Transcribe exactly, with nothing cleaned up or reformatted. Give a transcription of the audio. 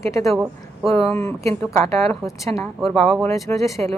কেটে দেবো, ও কিন্তু কাটা আর হচ্ছে না। ওর বাবা বলেছিল যে সেলুন।